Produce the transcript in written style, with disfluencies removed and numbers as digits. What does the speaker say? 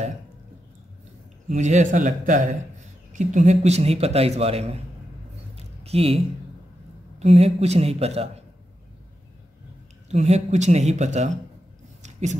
मुझे ऐसा लगता है कि तुम्हें कुछ नहीं पता इस बारे में, कि तुम्हें कुछ नहीं पता, तुम्हें कुछ नहीं पता इस।